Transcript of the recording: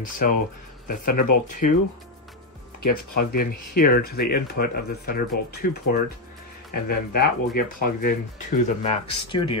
So the Thunderbolt 2 gets plugged in here to the input of the Thunderbolt 2 port, and then that will get plugged in to the Mac Studio.